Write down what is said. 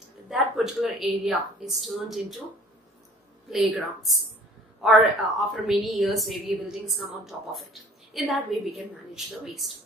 That particular area is turned into playgrounds, or after many years, maybe buildings come on top of it. In that way, we can manage the waste.